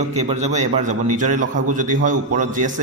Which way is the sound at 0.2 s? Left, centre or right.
Centre.